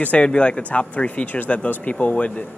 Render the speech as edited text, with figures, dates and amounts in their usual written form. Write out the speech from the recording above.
You say would be like the top three features that those people would